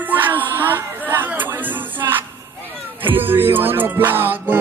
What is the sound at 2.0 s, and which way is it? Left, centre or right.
Music, right.